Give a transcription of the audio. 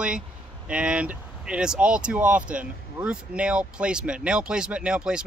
And it is all too often roof nail placement, nail placement, nail placement.